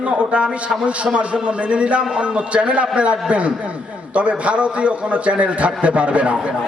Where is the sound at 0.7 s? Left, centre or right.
Centre.